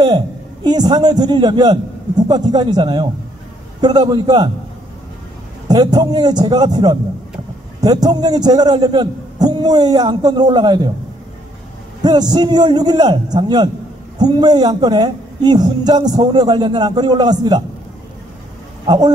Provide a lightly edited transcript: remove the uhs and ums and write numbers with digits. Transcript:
이 상을 드리려면 국가기관이잖아요. 그러다 보니까 대통령의 재가가 필요합니다. 대통령이 재가를 하려면 국무회의 안건으로 올라가야 돼요. 그래서 12월 6일 날 작년 국무회의 안건에 이 훈장 서훈에 관련된 안건이 올라갔습니다.